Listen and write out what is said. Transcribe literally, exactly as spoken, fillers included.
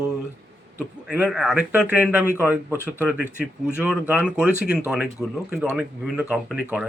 তো এবার আরেকটা ট্রেন্ড আমি কয়েক বছর ধরে দেখছি, পুজোর গান করেছি কিন্তু অনেকগুলো, কিন্তু অনেক বিভিন্ন কোম্পানি করায়।